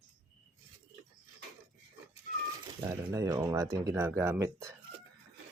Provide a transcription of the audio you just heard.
Lalo na yung ating ginagamit.